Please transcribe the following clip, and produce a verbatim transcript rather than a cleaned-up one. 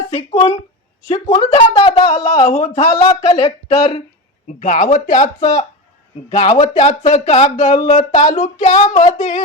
शिकून शिकून दादा हो झाला कलेक्टर. गाव त्याच गाव त्याच कागल तालुक्यामध्ये.